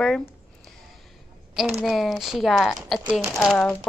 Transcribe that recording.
And then she got a thing of